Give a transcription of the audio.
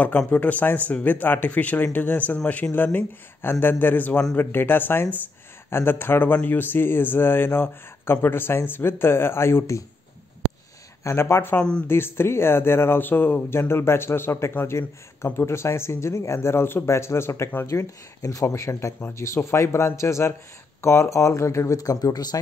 Computer science with artificial intelligence and machine learning, and then there is one with data science, and the third one you see is computer science with IoT. And apart from these three, there are also general bachelors of technology in computer science engineering, and there are also bachelors of technology in information technology. So five branches are all related with computer science.